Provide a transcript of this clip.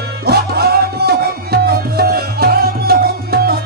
ओ आ Mohammad, आ Mohammad.